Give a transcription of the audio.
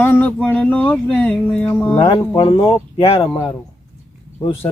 નાનપણનો પ્રેમ અમારો. નાનપણનો પ્યાર અમારો. બહુ.